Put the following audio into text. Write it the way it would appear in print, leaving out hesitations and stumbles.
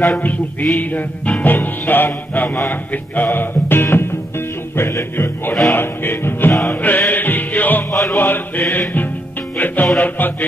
Su vida con santa majestad. Su fe les dio el coraje, la religión baluarte, restaurar patria.